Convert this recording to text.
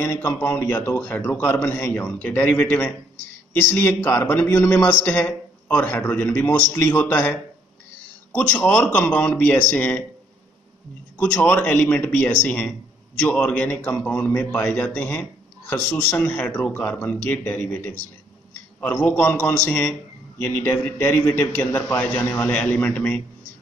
Compound या तो hydrocarbon है या उनके डेरिवेटिव हैं, इसलिए कार्बन भी उनमें मस्ट है और हाइड्रोजन भी मोस्टली होता है। कुछ और कंपाउंड भी ऐसे हैं, कुछ और एलिमेंट भी ऐसे हैं जो ऑर्गेनिक कंपाउंड में पाए जाते हैं, खसूसन हाइड्रोकार्बन के डेरिवेटिव्स में। और वो कौन कौन से हैं, यानी डेरिवेटिव के अंदर पाए जाने वाले एलिमेंट में।